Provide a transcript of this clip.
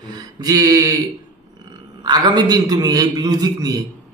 যে আগামী দিন তুমি এই মিউজিক নিয়ে।